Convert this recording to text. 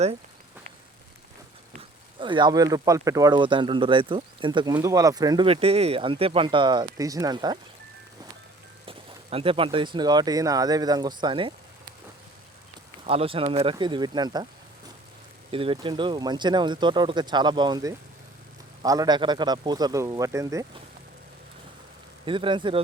50,000 రూపాయలు పెట్టుబడి పోతాయంటుండు రైతు. ఇంతకుముందు వాళ్ళ ఫ్రెండ్ పెట్టి అంతే పంట తీసిందంట. అంతే పంట తీసిండు కాబట్టి ఈయన అదే విధంగా వస్తా అని ఆలోచన మేరకు ఇది పెట్టినంట. ఇది పెట్టిండు, మంచిగానే ఉంది. తోట ఉడక చాలా బాగుంది. ఆల్రెడీ అక్కడక్కడ పూతలు పట్టింది. ఇది ఫ్రెండ్స్ ఈరోజు.